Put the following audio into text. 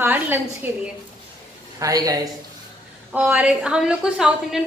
बाहर लंच के लिए। Hi guys. और हम लोग को साउथ इंडियन।